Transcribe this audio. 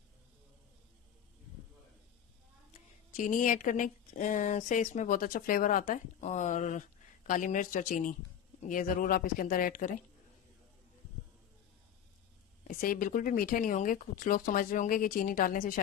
चीनी ऐड करने से इसमें बहुत अच्छा फ्लेवर आता है और काली मिर्च और चीनी ये ज़रूर आप इसके अंदर ऐड करें। इससे ये बिल्कुल भी मीठे नहीं होंगे। कुछ लोग समझ रहे होंगे कि चीनी डालने से शायद।